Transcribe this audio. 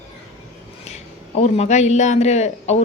ಅವ್ರ ಮಗ ಇಲ್ಲ ಅಂದರೆ.